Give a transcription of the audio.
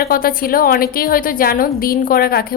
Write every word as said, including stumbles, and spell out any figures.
কথা ছিল। অনেকেই হয়তো জানো দিন করা কাকে।